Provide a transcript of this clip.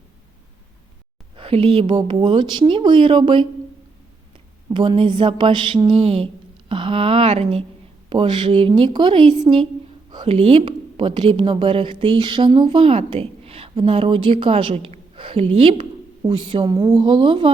Хлібобулочні вироби. Вони запашні, гарні, поживні, корисні. Хліб потрібно берегти й шанувати. В народі кажуть, хліб усьому голова.